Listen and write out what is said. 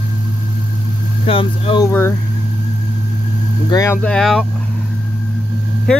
Comes over, grounds out.